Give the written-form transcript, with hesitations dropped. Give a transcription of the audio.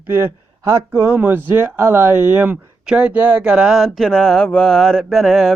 Bir hakkımızı alayım. Köyde karantina var. Ben.